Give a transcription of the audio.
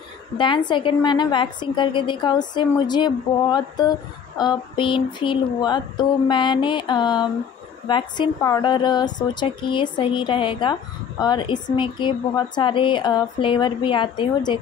Then second मैंने waxing करके देखा, उससे मुझे बहुत पेन फील हुआ, तो मैंने वैक्सिंग पाउडर सोचा कि ये सही रहेगा और इसमें के बहुत सारे फ्लेवर भी आते हो।